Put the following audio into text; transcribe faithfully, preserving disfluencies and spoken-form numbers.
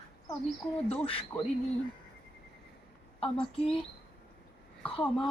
আমি কোনো দোষ করিনি, আমাকে ক্ষমা।